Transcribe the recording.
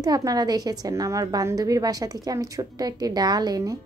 আপনারা দেখেছেন আমার বান্ধবীর বাসা থেকে আমি ছোট্ট একটি ডাল এনে।